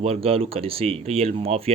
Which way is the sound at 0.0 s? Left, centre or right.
Right.